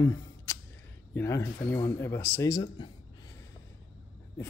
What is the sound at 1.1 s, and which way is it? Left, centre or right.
Speech, centre.